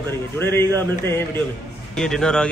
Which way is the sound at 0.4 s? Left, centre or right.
Centre.